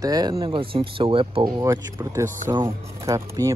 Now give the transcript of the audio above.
Até um negocinho pro seu Apple Watch, proteção, capinha.